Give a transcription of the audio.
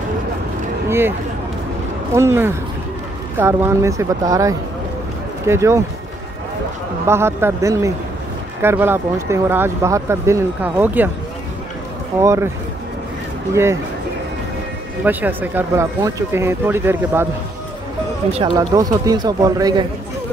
ये उन कारवान में से बता रहा है कि जो 72 दिन में करबला पहुंचते हैं और आज 72 दिन इनका हो गया और ये मशहद से करबला पहुंच चुके हैं। थोड़ी देर के बाद इंशाल्लाह 200-300 पोल रह गए।